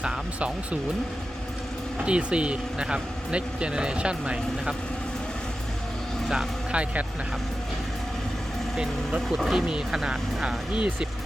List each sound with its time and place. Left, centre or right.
0.0 s speech: centre
2.0 s speech: centre
6.2 s speech: centre
6.7 s speech: centre
9.3 s speech: centre